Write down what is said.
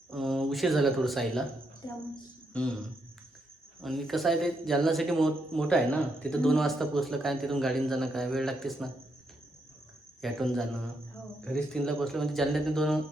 उशीर झाला थोडंसं आईला. त्यामुळे. आणि कसं आहे, ते जालना सिटी मोठं आहे ना, तिथं 2 वाजता पोचलं काय, तिथून गाडीनं जाणं काय, वेळ लागतेच ना, ॲटोन जाणं. हो. घरीच 3ला पोचलं म्हणजे जालन्यातून 2.